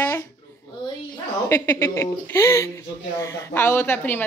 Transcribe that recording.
Oi. Não, eu joguei a outra A outra prima.